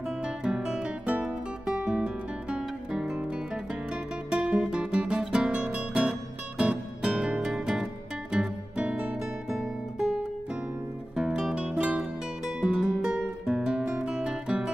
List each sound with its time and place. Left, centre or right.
0.2 s guitar: centre
1.2 s music: centre
4.3 s guitar: centre
5.5 s music: centre
11.1 s music: centre
13.5 s guitar: centre
13.9 s music: centre